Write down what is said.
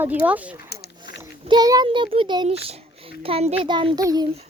Diyor. Dedem de bu deniz. Deden dayım.